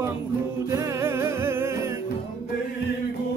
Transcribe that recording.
Hude.